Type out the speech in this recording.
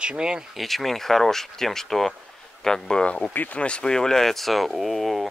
Ячмень. Ячмень хорош тем, что как бы упитанность появляется у